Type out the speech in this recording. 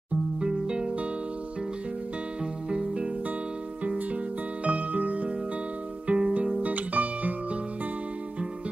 (no speech)